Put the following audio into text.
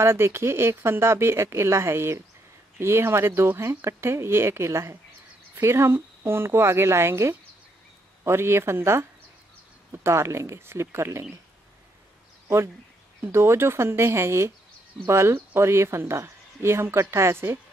हमारा देखिए एक फंदा अभी अकेला है, ये हमारे दो हैं इकट्ठे, ये अकेला है। फिर हम ऊन को आगे लाएंगे और ये फंदा उतार लेंगे, स्लिप कर लेंगे। और दो जो फंदे हैं, ये बल और ये फंदा, ये हम इकट्ठा ऐसे।